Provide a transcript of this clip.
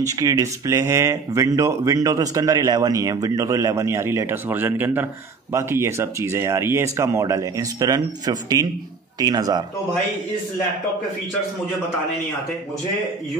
Inch की display है। Window तो इसके अंदर 11 ही है, विंडो तो 11 ही आ रही लेटेस्ट वर्जन के अंदर। बाकी ये सब चीज़ें यार, ये इसका मॉडल है इंस्पिरन 15 3000। तो भाई इस लैपटॉप के फीचर्स मुझे बताने नहीं आते, मुझे।